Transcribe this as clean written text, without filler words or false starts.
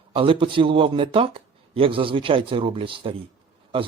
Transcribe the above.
Але поцілував не так, як зазвичай це роблять старі, а